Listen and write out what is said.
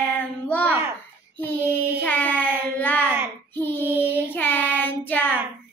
Walk. He can run. He can jump.